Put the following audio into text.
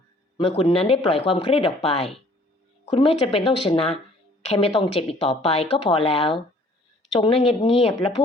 เมื่อคุณนั้นได้ปล่อยความเครียดออกไป คุณไม่จำเป็นต้องชนะ แค่ไม่ต้องเจ็บอีกต่อไปก็พอแล้ว จงนั่งเงียบๆและพูด